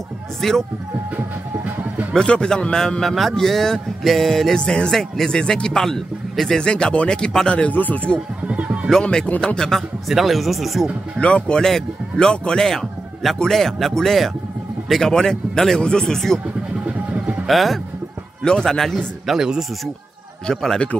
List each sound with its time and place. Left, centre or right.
0.4 s speech: centre
2.1 s speech: centre
6.7 s speech: left
7.7 s speech: left
8.5 s a sound: right
9.0 s speech: centre
10.0 s speech: centre
11.1 s speech: left
17.5 s speech: centre
18.4 s speech: centre
19.2 s speech: centre
20.4 s speech: centre